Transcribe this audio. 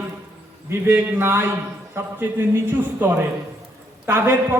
বিবেক নাই, সবচেয়ে নিচু স্তরের, তাদের।